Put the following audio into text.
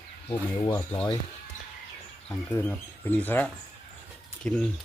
โอ้แม่วัวปล่อย กลางคืนครับเป็นอิสระ กิน